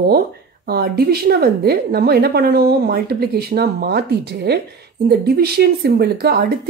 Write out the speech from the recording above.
டிவிஷனை வந்து நம்ம என்ன பண்ணணும்? மல்டிப்ளிகேஷனாக மாற்றிட்டு இந்த டிவிஷன் சிம்பிளுக்கு அடுத்து.